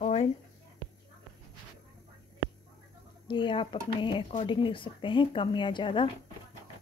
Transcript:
Oil, ये आप अपने अकॉर्डिंग ले सकते हैं, कम या ज़्यादा।